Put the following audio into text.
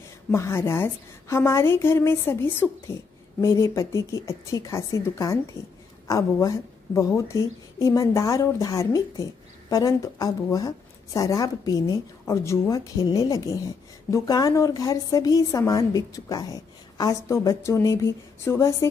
महाराज, हमारे घर में सभी सुख थे। मेरे पति की अच्छी खासी दुकान थी। अब वह बहुत ही ईमानदार और धार्मिक थे, परंतु अब वह शराब पीने और जुआ खेलने लगे हैं। दुकान और घर सभी सामान बिक चुका है। आज तो बच्चों ने भी सुबह से।